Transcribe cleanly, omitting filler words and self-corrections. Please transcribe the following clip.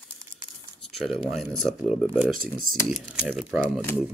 Let's try to line this up a little bit better so you can see. I have a problem with movement.